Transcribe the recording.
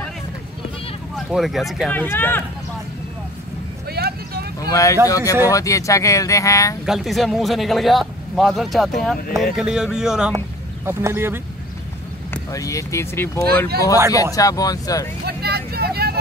भूल गया सी कैमरे। उमर जो कि बहुत ही अच्छा खेलते हैं। गलती से मुंह से निकल गया, माजरत चाहते हैं प्लेयर के लिए भी और हम अपने लिए भी। और ये तीसरी बॉल बहुत ही अच्छा बाउंसर।